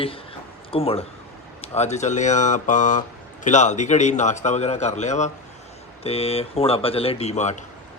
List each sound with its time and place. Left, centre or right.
0.7 s a man's voice: centre